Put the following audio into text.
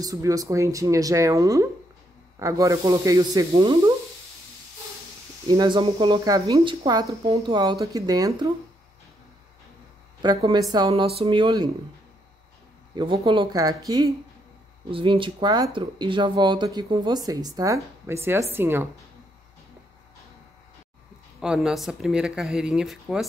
Subiu as correntinhas, já é um. Agora eu coloquei o segundo. E nós vamos colocar 24 ponto alto aqui dentro pra começar o nosso miolinho. Eu vou colocar aqui os 24 e já volto aqui com vocês, tá? Vai ser assim, ó. Ó, nossa primeira carreirinha ficou assim.